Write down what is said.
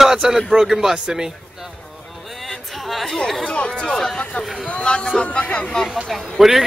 Thoughts on the broken bus, Simi? What are your